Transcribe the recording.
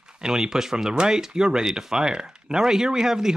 And when you push from the right, you're ready to fire. Now right here we have the